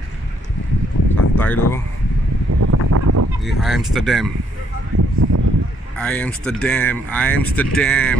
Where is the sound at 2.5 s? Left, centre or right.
Right.